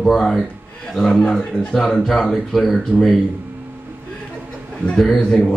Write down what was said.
Bright that it's not entirely clear to me that there is anyone.